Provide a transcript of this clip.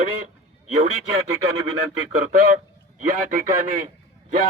एवढीच या ठिकाणी विनंती करतो. या ठिकाणी ज्या.